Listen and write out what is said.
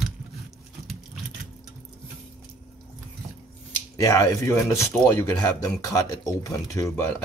Yeah, if you're in the store, you could have them cut it open too, but